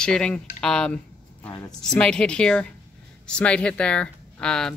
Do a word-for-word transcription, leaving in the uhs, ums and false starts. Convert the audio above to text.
Shooting. Um, All right, that's two. Smite hit here, smite hit there. Um,